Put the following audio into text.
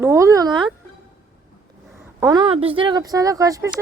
Ne oluyor lan? Ana, biz direkt hapishaneden kaçmışız.